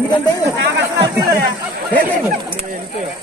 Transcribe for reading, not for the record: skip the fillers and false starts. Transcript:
ఎందుకంటే.